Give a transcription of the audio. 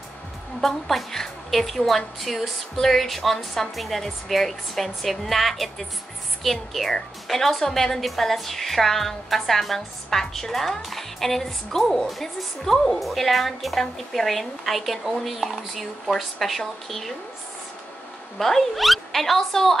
Ang bango pa niya. If you want to splurge on something that is very expensive, na it is skincare. And also, meron din pala siyang kasamang spatula. And it is gold. This is gold. Kailangan kitang tipirin. I can only use you for special occasions. Bye! And also,